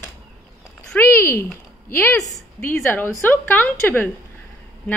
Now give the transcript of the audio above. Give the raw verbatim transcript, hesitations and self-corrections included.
Three. Yes, these are also countable.